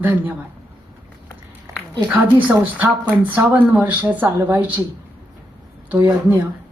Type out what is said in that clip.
धन्यवाद. एखादी संस्था 55 वर्ष चालवायची, तो यज्ञ.